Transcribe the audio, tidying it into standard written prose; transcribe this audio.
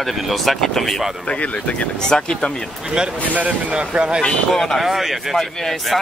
Father-in-law, Zaki Tamir. תגיד לי, תגיד לי. Zaki Tamir. We met him in Crown Heights. In Crown Heights. Oh, yes. My son.